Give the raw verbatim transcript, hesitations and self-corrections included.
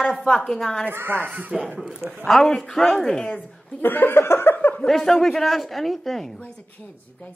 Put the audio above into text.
A fucking honest question. I was it kinda curious. is, but you guys are, you guys are They said we could ask anything. You guys are kids. You guys.